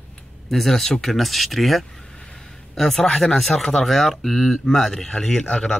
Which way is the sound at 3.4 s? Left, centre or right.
Centre.